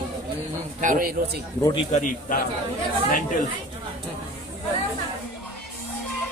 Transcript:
Curry, roti. Roti curry, dal, lentils.